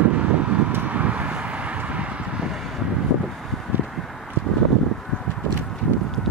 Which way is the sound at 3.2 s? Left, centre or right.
Centre.